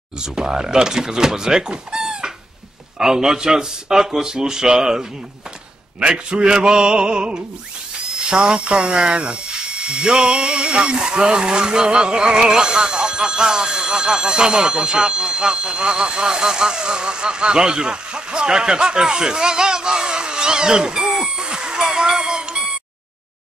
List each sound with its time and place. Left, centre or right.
0.2 s speech: centre